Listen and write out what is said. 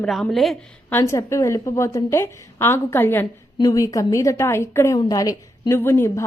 రాములే అని చెప్పి వెళ్ళిపోబోతుంటే, ఆగు కళ్యాణ్, నువ్వు ఇక మీదట ఇక్కడే ఉండాలి. నువ్వు నీ